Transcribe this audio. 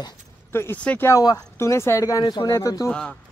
तो इससे क्या हुआ? तूने सैड गाने सुने तो तू।